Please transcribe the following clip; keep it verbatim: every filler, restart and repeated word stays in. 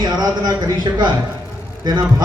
આરાધના કરી શકાય તેના.